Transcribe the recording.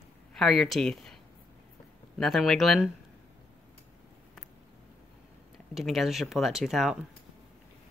How are your teeth? Nothing wiggling? Do you think Ezra should pull that tooth out?